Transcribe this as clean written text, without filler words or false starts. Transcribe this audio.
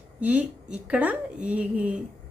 ఇక్కడ ఈ.